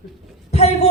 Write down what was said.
89.